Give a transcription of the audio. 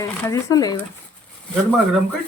હજી શું લેવા? ગરમા ગરમ કઈ.